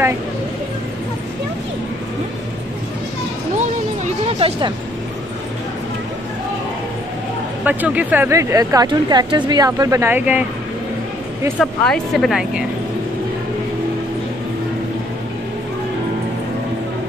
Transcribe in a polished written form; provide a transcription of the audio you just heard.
No, no, no, no, you cannot touch them. बच्चों के favourite cartoon characters भी यहाँ पर बनाए गए हैं। ये सब आइस से बनाए गए हैं।